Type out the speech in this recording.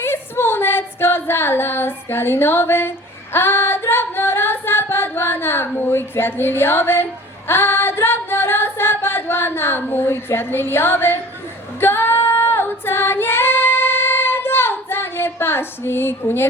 Słōnecko za las kalinowy, a drobnŏ rosa padła na mōj kwiat liliowy, a drobnŏ rosa padła na mōj kwiat liliowy. Gołcanie, gołcanie, paśliku nie